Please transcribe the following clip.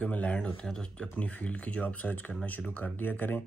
में लैंड होते हैं तो अपनी फील्ड की जॉब सर्च करना शुरू कर दिया करें।